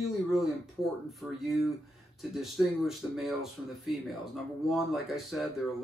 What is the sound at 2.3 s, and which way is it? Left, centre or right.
Speech, centre.